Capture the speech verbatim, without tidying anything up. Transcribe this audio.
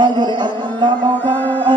আল্লাহ।